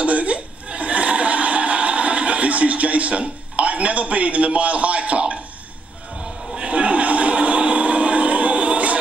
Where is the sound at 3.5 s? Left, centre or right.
Right.